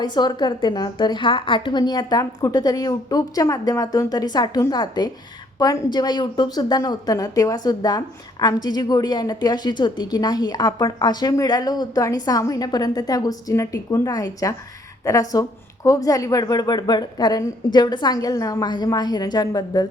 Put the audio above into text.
Voice over करते ना, तर ह्या आठवणी आता कुठंतरी यूट्यूबच्या माध्यमातून तरी साठून राहते. पण जेव्हा यूट्यूबसुद्धा नव्हतं ना, तेव्हासुद्धा आमची जी गोडी आहे ना, ती अशीच होती की नाही, आपण असे मिळालो होतो आणि 6 महिन्यापर्यंत त्या गोष्टींना टिकून राहायच्या. तर असो, खूप झाली बडबड बडबड, कारण जेवढं सांगेल ना माझ्या माहेरच्यांबद्दल.